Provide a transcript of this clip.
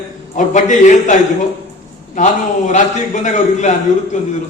ಅವ್ರ ಬಗ್ಗೆ ಹೇಳ್ತಾ ಇದ್ರು. ನಾನು ರಾಜಕೀಯಕ್ಕೆ ಬಂದಾಗ ಅವ್ರು ಇಲ್ಲ, ನಿವೃತ್ತಿ ಹೊಂದಿದ್ರು.